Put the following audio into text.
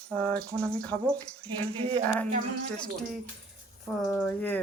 এখন আমি খাবো healthy and tasty ইয়ে।